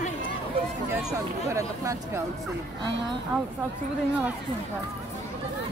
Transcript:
Ideš od gore do klackalice. Aha, ali ako se bude imala s kim klackati.